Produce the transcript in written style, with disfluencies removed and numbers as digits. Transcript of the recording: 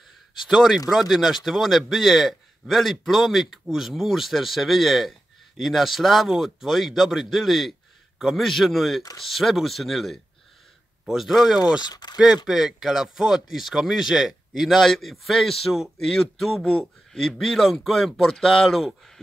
Stori brodi na štivone bije, veli plomik uz mur ster se vije i na slavu tvojih dobrih dili, Komižani sve bu cenili. Pozdravio vas Pepe Kalafot iz Komiže i na Fejsu i YouTubeu i bilo kojem portalu.